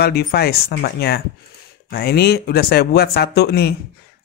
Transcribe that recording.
Device namanya. Nah, ini udah saya buat satu nih.